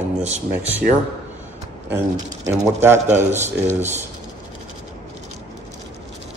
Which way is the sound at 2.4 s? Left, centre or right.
Centre.